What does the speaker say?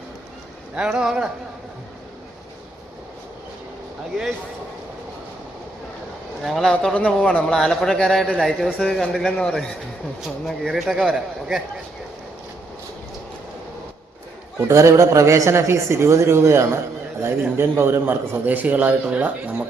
ഞാൻ ഇവിടെ നോക്കണ. ഞങ്ങളകത്തോട്ടൊന്ന് പോവാണ്. നമ്മൾ ആലപ്പുഴക്കാരായിട്ട് ലൈറ്റ് ഹൗസ് കണ്ടില്ലെന്ന് പറയും. ഒന്ന് കയറിയിട്ടൊക്കെ വരാം. ഓക്കെ. കൂട്ടുകാരെ, ഇവിടെ പ്രവേശന ഫീസ് 20 രൂപയാണ്. അതായത് ഇന്ത്യൻ പൗരന്മാർക്ക്, സ്വദേശികളായിട്ടുള്ള നമുക്ക്.